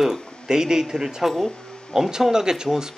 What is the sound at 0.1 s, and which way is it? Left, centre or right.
Speech, right.